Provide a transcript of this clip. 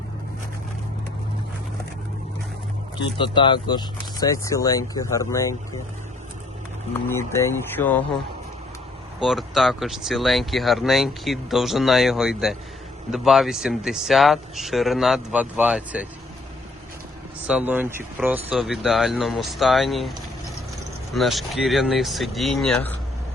Тут також все ціленьке, гарненьке. Ніде нічого. Борт також ціленький, гарненький, довжина його йде 2,80, ширина 2,20. Салончик просто в ідеальному стані. На шкіряних сидіннях.